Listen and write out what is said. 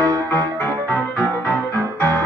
(no speech)